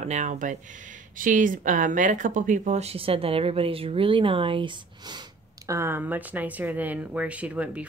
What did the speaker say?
Now, but she's met a couple people. She said that everybody's really nice, much nicer than where she'd went before.